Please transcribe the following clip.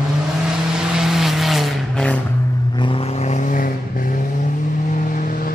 (no speech)